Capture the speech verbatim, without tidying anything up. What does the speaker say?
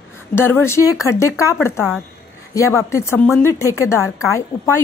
दरवर्षी हे खड्डे का पडतात? या बाबतीत संबंधित ठेकेदार काय उपाय?